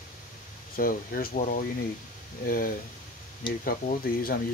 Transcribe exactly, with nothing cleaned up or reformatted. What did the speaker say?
So here's what all you need. Uh, need a couple of these. I'm